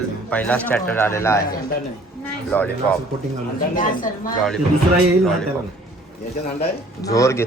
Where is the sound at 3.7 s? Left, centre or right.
Left.